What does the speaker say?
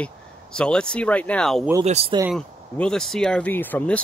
So let's see right now, will this CR-V from this